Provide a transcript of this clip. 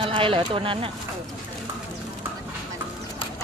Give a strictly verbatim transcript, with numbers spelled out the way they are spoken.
อะไรเหรอตัวนั้นน่ะ